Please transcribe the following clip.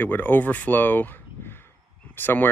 It would overflow somewhere.